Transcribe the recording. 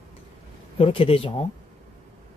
이렇게 되죠.